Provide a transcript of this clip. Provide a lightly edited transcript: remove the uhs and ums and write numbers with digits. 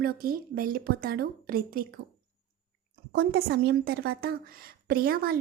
లోకి వెళ్ళిపోతాడు రిత్విక్. కొంత సమయం తర్వాత ప్రియా వాళ్ళు.